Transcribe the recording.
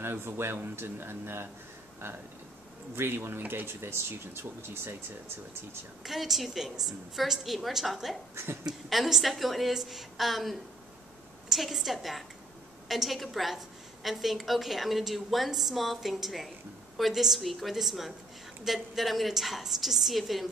Overwhelmed and really want to engage with their students, what would you say to a teacher? Kind of two things. First, eat more chocolate. And the second one is take a step back and take a breath and think, okay, I'm going to do one small thing today or this week or this month that I'm going to test to see if it